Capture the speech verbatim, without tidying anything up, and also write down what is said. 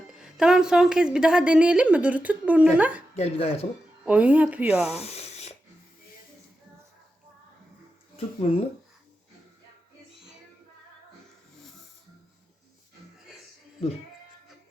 Tamam, son kez bir daha deneyelim mi? Duru, tut burnuna. Gel, gel bir daha yapalım. Oyun yapıyor. Tut burnunu. Dur.